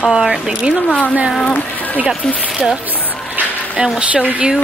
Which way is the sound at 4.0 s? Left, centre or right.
Centre.